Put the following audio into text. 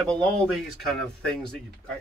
All these kind of things that you